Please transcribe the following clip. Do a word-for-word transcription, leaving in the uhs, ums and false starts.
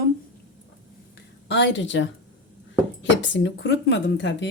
Ayrıca hepsini kurutmadım tabii.